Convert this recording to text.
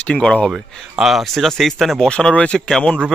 করা হবে। আর সেটা সেই স্থানে বসানো রয়েছে, কেমন রূপে।